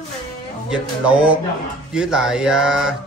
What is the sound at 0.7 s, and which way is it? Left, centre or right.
Speech, centre.